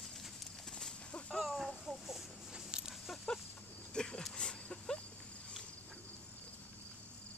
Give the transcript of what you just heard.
Oh.